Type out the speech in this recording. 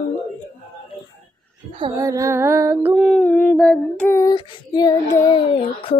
हरा गुंबद जो देखो।